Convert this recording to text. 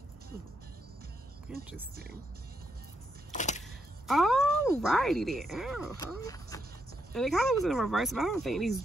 Interesting. Alrighty then. Oh, huh? And it kind of was in reverse, but I don't think these